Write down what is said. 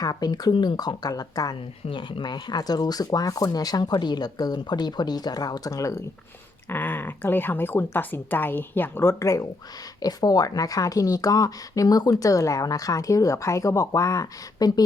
เป็นครึ่งหนึ่งของกันและกันเนี่ยเห็นไหมอาจจะรู้สึกว่าคนนี้ช่างพอดีเหลือเกิน พอดีพอดีกับเราจังเลย ก็เลยทำให้คุณตัดสินใจอย่างรวดเร็ว effort นะคะ ทีนี้ก็ในเมื่อคุณเจอแล้วนะคะ ที่เหลือไพ่ก็บอกว่าเป็นปี